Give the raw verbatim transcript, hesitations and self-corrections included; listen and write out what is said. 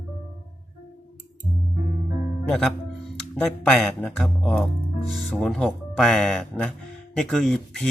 เนี่ยครับ ได้ แปด นะครับ ออก ศูนย์หกแปด นะ นี่คือ EP.